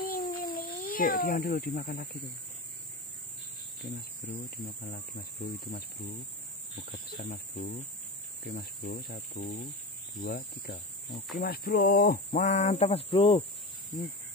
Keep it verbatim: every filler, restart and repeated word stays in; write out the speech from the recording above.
Sik, diam dulu, dimakan lagi tuh. Oke Mas Bro, dimakan lagi Mas Bro, itu Mas Bro. Moga besar Mas Bro. Oke Mas Bro, satu, dua, tiga. Oke Mas Bro, mantap Mas Bro. Ini.